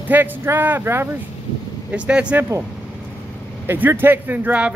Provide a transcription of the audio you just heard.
Text and drive, drivers. It's that simple. If you're texting and driving,